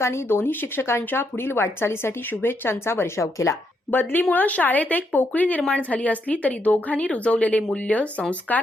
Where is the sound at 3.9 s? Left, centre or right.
Left.